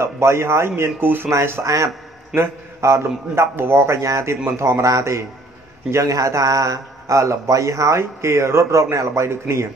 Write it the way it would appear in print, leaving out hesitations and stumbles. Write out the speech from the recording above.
ល្បីហើយមានគូស្នេហ៍ស្អាតណា លំដាប់បវរកញ្ញាទៀតមិនធម្មតាទេ។ អញ្ចឹងគេហៅថាល្បីហើយគេរត់រកអ្នកល្បីដូចគ្នា។